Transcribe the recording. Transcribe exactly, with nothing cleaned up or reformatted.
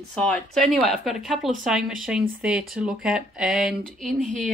Side. So anyway, I've got a couple of sewing machines there to look at, and in here